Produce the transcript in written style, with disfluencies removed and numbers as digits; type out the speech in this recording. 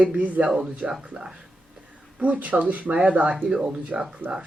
Bizle olacaklar. Bu çalışmaya dahil olacaklar.